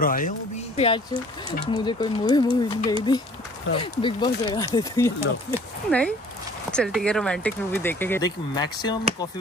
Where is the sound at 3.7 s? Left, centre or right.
Left.